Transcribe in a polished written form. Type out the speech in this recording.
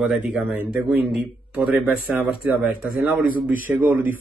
Ipoteticamente, quindi potrebbe essere una partita aperta. Se il Napoli subisce gol.